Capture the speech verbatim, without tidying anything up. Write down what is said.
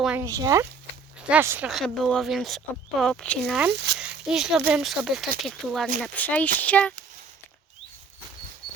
Gałęzie. Też trochę było, więc poobcinałem. I zrobiłem sobie takie tu ładne przejście.